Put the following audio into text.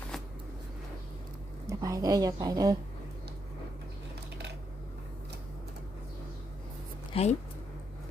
อย่าไปเด้ออย่าไปเด้อ เฮ้ย